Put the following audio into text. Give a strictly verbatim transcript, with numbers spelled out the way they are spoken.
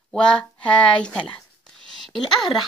وهاي ثلاث. الآن راح.